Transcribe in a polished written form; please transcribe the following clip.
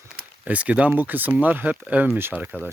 Eskiden bu kısımlar hep evmiş arkadaşlar.